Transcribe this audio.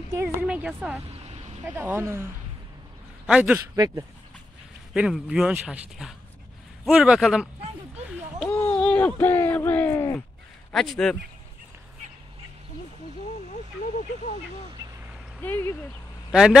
Gezdirmek yasak. Hadi Ana. Ay dur bekle. Benim yön şaştı ya. Vur bakalım. Kanka dur ya. Açtım. Oğlum kocaman lan, şuna bakı kaldım ha. Dev gibi. Ben de.